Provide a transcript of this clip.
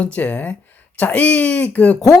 번째. 자, 이 그